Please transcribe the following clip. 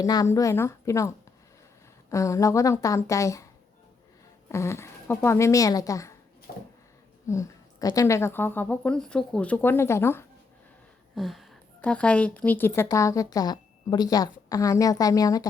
นามด้วยเนาะพี่น้อง เราก็ต้องตามใจ พ่อพ่อแม่แม่ละจ้ะ ก็จังใดก็ขอขอบพระคุณสุขุสุคนนะจ๊ะเนาะ ถ้าใครมีจิตศรัทธาก็จะบริจาคอาหารแมวทรายแมวนะจ๊ะ